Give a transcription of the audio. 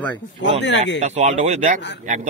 ভাই। কতদিন আগে? একটা সোয়ালটা ওই দেখ একদম।